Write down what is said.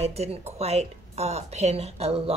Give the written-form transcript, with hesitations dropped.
I didn't quite pin a lot.